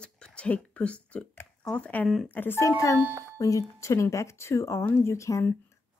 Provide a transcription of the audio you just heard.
Take push off, and at the same time when you're turning back to on, you can